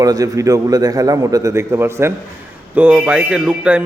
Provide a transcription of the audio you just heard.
যে ভিডিওগুলো দেখালাম ওটাতে দেখতে পাচ্ছেন। তো বাইকের লুকটা আমি